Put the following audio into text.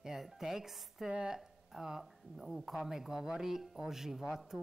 Tekst u kome govori o životu.